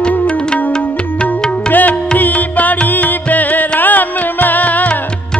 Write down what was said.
देखी बड़ी बेरहम में।